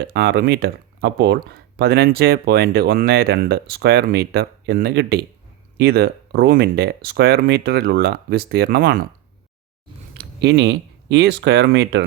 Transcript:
6 metre. അപ്പോൾ 15.12 square metre എന്ന് കിട്ടി. ഇത് റൂമിന്റെ സ്ക്വയർ മീറ്ററിലുള്ള വിസ്തീർണമാണ്. ഇനി ഈ സ്ക്വയർ മീറ്റർ.